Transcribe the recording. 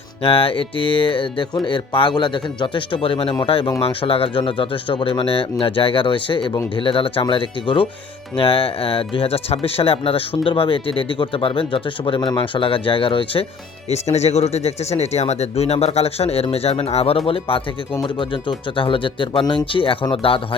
এটি দেখুন, এর পাগুলা দেখেন যথেষ্ট পরিমাণে মোটা এবং মাংস লাগার জন্য যথেষ্ট পরিমাণে জায়গা রয়েছে এবং ঢিলে ঢালা চামড়ার একটি গরু। 2026 সালে আপনারা সুন্দরভাবে এটি রেডি করতে পারবেন, যথেষ্ট পরিমাণে মাংস লাগার জায়গা রয়েছে। স্ক্রিনে যে গরুটি দেখতেছেন এটি আমাদের 2 নম্বর কালেকশন। এর মেজারমেন্ট আবারও বলি, পা থেকে কোমর পর্যন্ত উচ্চতা হলো যে 53 ইঞ্চি, এখনও দাঁত হয়।